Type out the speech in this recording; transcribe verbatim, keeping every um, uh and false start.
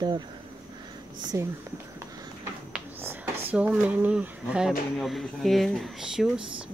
Same. So many have here shoes.